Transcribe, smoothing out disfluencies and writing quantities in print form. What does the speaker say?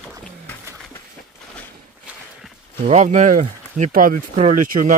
Главное не падать в кроличью нору.